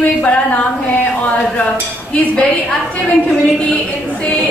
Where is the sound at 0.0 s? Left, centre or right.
Left.